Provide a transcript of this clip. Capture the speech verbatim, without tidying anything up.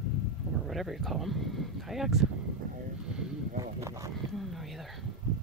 Or whatever you call them. Kayaks? I don't know either.